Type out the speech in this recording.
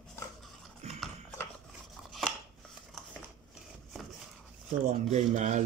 طبعا جاي معاه.